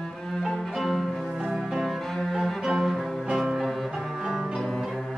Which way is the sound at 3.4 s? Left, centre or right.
Centre.